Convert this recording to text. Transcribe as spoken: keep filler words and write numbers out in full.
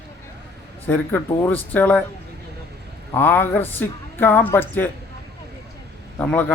ശരിക്കും ടൂറിസ്റ്റുകളെ ആകർഷിക്കാൻ പറ്റിയ നമ്മളെ.